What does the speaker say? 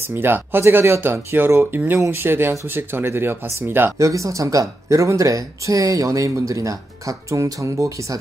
화제가 되었던 히어로 임영웅 씨에 대한 소식 전해드려 봤습니다. 여기서 잠깐 여러분들의 최애 연예인분들이나 각종 정보 기사들